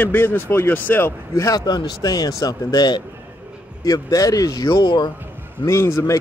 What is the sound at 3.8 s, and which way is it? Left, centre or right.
Speech, left.